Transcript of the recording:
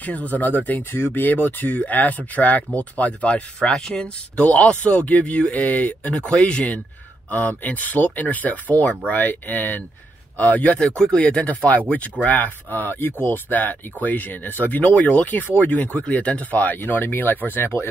Was another thing too, be able to add, subtract, multiply, divide fractions. They'll also give you an equation in slope-intercept form, right? And you have to quickly identify which graph equals that equation. And so if you know what you're looking for, you can quickly identify, you know what I mean? Like, for example,